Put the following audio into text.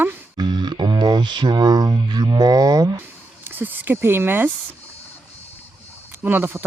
Ondan sonra Sosis köpeğimiz. Buna da fotoğraf.